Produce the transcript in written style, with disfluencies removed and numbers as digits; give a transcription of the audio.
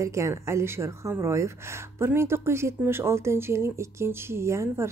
Bergan Alisher Hamroyev 1976-yilning 2 yanvar.